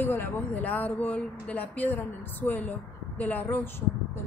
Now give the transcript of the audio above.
Oigo la voz del árbol, de la piedra en el suelo, del arroyo, del